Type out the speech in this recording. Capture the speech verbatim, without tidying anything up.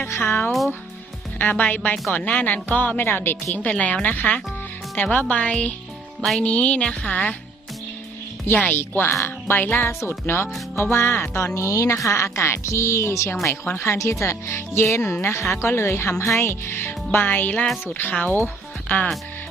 เขา ใบใบก่อนหน้านั้นก็แม่ดาวเด็ดทิ้งไปแล้วนะคะ แต่ว่าใบ ใบนี้นะคะ ใหญ่กว่าใบล่าสุดเนาะเพราะว่าตอนนี้นะคะอากาศที่เชียงใหม่ค่อนข้างที่จะเย็นนะคะ ก็เลยทำให้ใบล่าสุดเขาอ่า